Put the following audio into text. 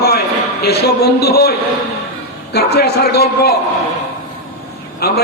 হয়, এসো বন্ধু হই, কাছে আসার গল্প। আমরা।